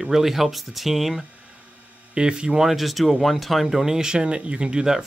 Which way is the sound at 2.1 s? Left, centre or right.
Centre.